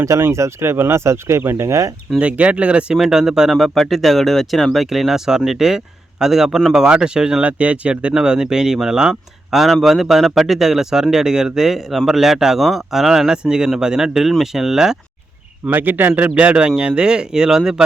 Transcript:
Channel நீங்கள் subscribe பண்ணலாம், subscribe பண்ணிட்டுங்க. இந்த கேட்டில் இருக்கிற சிமெண்ட் வந்து நம்ம பட்டி தகடு வச்சு நம்ம க்ளீனாக சுரண்டிட்டு அதுக்கப்புறம் நம்ம வாட்டர் ஷேட் நல்லா தேய்ச்சி எடுத்துகிட்டு நம்ம வந்து பெயிண்டிங் பண்ணலாம். ஆனால் நம்ம வந்து பார்த்தீங்கன்னா பட்டி தகடில் சுரண்டி எடுக்கிறது ரொம்ப லேட் ஆகும். அதனால் என்ன செஞ்சுக்கிறேன்னு பார்த்தீங்கன்னா ட்ரில் மிஷினில் மக்கிட்டான்ற பிளேடு வாங்கியாந்து இதில் வந்து.